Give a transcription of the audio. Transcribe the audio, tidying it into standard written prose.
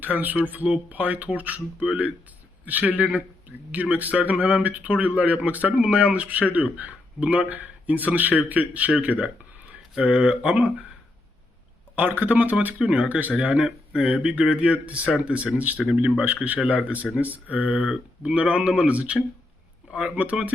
TensorFlow, PyTorch böyle şeylerine girmek isterdim. Hemen bir tutorial'lar yapmak isterdim. Bunda yanlış bir şey de yok. Bunlar insanı şevk eder. Ama arkada matematik dönüyor arkadaşlar. Yani bir gradient descent deseniz, işte ne bileyim başka şeyler deseniz, bunları anlamanız için matematik.